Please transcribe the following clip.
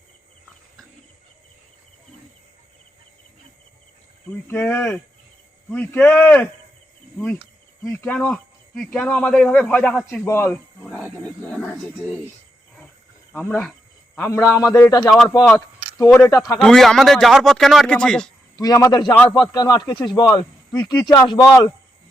তুই কে? তুই কে? তুই কেন আমাদের এভাবে ভয় দেখাচ্ছিস বল? আমরা আমরা আমাদের এটা যাওয়ার পথ, তোর এটা থাকার পথ তুই আমাদের নয়। যাওয়ার পথ কেন আটকেছিস? তুই আমাদের যাওয়ার পথ কেন আটকেছিস বল? তুই কি চাস বল?